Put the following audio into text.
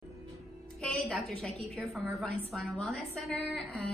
Hey, Dr. Shakib here from Irvine Spine and Wellness Center,